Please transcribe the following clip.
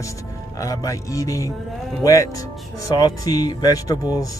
By eating wet, salty vegetables.